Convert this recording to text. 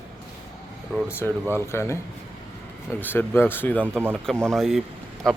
Road side balcony, మీకు set backs. ఇదంతా మన ఈ.